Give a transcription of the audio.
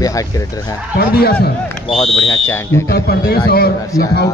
Height creator है, कर दिया सर। बहुत बढ़िया चैन उत्तर प्रदेश और लखनऊ।